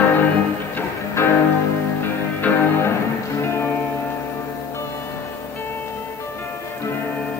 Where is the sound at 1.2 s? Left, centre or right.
Left.